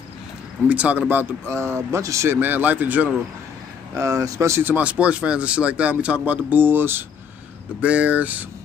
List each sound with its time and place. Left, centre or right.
0.7 s speech: right
1.5 s speech: right
2.4 s speech: right
3.9 s speech: right
4.6 s speech: right
7.8 s speech: centre